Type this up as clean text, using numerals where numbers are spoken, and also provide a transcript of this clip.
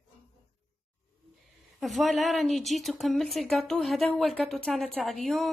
Voilà، راني جيت وكملت الكاطو. هذا هو الكاطو تاعنا تاع اليوم.